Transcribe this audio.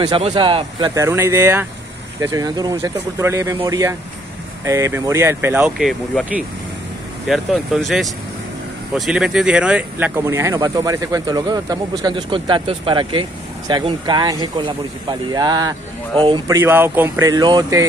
Comenzamos a plantear una idea de soñando un centro cultural y de memoria, memoria del pelado que murió aquí, ¿cierto? Entonces, posiblemente ellos dijeron, la comunidad se nos va a tomar este cuento. Lo que estamos buscando es contactos para que se haga un canje con la municipalidad o un privado compre el lote.